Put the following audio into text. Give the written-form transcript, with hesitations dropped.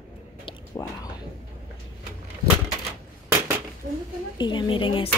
Wow. Y ya miren.